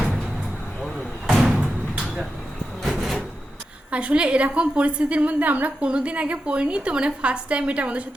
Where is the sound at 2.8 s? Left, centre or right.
Centre.